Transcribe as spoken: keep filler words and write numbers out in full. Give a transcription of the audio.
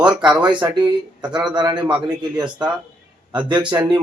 वर कारवाईसाठी तक्रारदाराने मागणी केली असता अध्यक्षांनी.